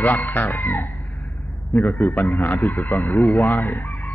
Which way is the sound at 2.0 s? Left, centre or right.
Left.